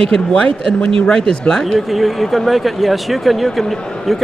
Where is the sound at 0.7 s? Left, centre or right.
Left.